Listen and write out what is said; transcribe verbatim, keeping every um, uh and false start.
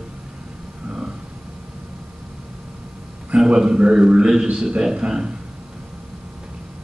Uh, I wasn't very religious at that time.